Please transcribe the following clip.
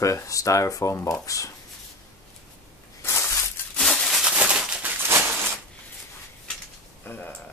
Styrofoam box.